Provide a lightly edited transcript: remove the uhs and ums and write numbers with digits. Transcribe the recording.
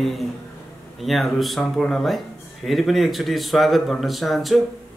यहाँहरू सम्पूर्णलाई फेरि पनि एकचोटि स्वागत भन्न चाहन्छु।